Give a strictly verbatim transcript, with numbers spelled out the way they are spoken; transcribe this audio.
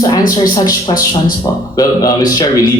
To answer such questions po. Well, uh, Mister Chair, we leave